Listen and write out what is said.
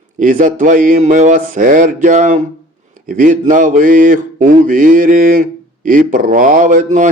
І за Твоїм милосердям віднови їх у вірі і праведності.